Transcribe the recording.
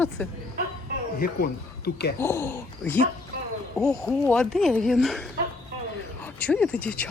Що це? Гекон, туке. Ого, а де він? Чуєте, дівчата?